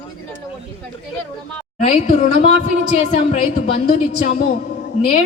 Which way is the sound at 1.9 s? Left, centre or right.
Left.